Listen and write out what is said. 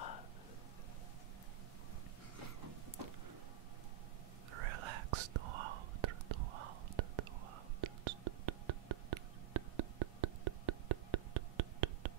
Relax do outro, do alto, do alto.